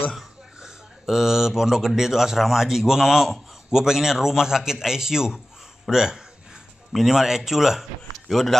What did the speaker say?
Pondok Gede itu asrama haji. Gua nggak mau. Gua pengennya rumah sakit ICU. Udah minimal ECU lah. Ya udah.